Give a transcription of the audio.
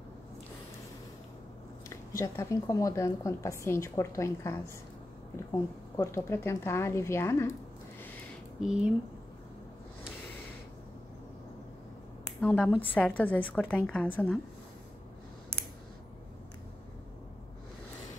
Já tava incomodando quando o paciente cortou em casa. Ele cortou pra tentar aliviar, né? E não dá muito certo, às vezes, cortar em casa, né?